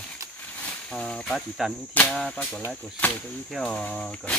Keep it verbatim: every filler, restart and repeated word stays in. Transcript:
À, bá chỉ tàn ít thia, bá của lại của xe tôi ít theo.